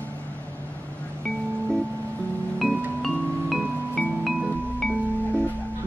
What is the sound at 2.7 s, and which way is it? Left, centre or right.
Marimba, centre.